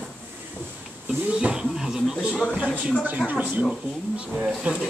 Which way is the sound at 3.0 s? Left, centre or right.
Right.